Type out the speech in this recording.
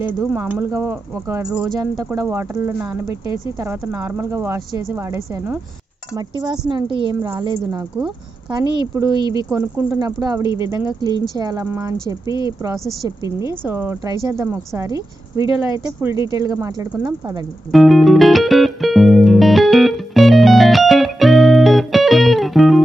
లేదు. మామూలుగా ఒక రోజంతా కూడా వాటర్లో నానబెట్టేసి తర్వాత నార్మల్గా వాష్ చేసి వాడేసాను. మట్టి వాసన అంటూ ఏం రాలేదు నాకు. కానీ ఇప్పుడు ఇవి కొనుక్కుంటున్నప్పుడు ఆవిడ ఈ విధంగా క్లీన్ చేయాలమ్మా అని చెప్పి ప్రాసెస్ చెప్పింది. సో ట్రై చేద్దాం ఒకసారి. వీడియోలో అయితే ఫుల్ డీటెయిల్గా మాట్లాడుకుందాం, పదండి.